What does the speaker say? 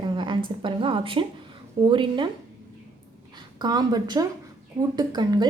Answer பாருங்கள், option ஓரின காம்பற்ற கூட்டுக்கண்கள்.